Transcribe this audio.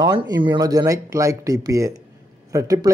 Non-immunogenic like TPA. Reteplase